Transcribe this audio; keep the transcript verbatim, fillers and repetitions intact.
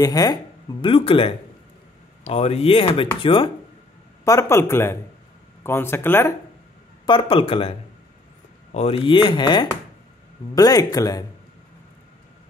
ये है blue colour और ये है बच्चों पर्पल कलर। कौन सा colour? Purple colour. और ये है ब्लैक कलर।